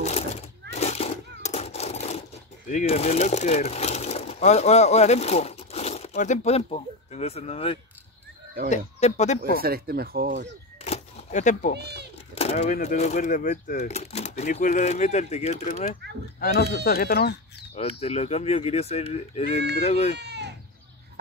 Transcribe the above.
Tenía que cambiar el locker. Ahora, tempo. Ahora, tempo, tempo. Tengo eso nomás. Ya, bueno, Tempo, tempo. Voy a hacer este mejor. El tempo. Ah, bueno, tengo cuerda de metal. ¿Tenés cuerda de metal? ¿Te queda otra más? Ah, no, tarjeta no. O te lo cambio, quería hacer el Dragon.